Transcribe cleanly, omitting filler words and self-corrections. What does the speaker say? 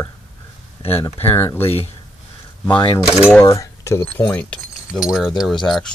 And apparently mine wore to the point where there was actually